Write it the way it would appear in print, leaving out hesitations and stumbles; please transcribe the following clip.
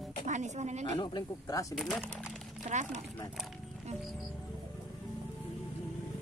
Manis mana ini? Anu paling ku keras ini dulu. Keras no. Nah.